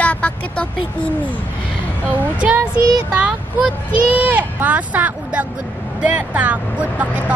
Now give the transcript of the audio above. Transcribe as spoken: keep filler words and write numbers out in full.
Pakai topeng ini. Uca sih takut, Ki. Masa udah gede takut pakai.